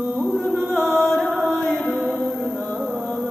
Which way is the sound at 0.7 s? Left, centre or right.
Centre.